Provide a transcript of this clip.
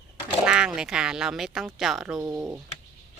ข้างล่างเนี่ยค่ะ เราไม่ต้องเจาะรู